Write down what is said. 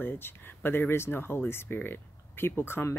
But there is no Holy Spirit. People come